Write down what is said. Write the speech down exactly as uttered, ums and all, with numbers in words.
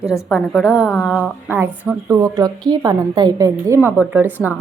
ఈరోజు పని కూడా మ్యాక్సిమం టూ ఓ క్లాక్కి పని అంతా అయిపోయింది. మా బొడ్డోడి స్నానం.